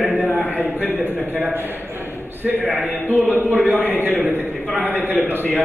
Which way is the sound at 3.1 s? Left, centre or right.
Right.